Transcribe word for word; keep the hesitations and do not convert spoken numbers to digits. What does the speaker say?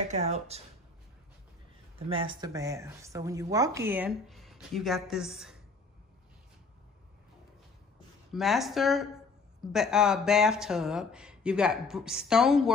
Check out the master bath. So when you walk in, you got this master uh, bathtub. You've got stonework.